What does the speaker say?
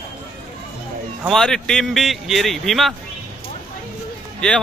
हमारी टीम भी ये रही, भीमा ये।